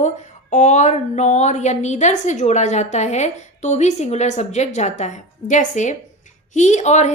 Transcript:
और, नॉर या नीदर से जोड़ा जाता है तो भी सिंगुलर सब्जेक्ट जाता है। जैसे ही और।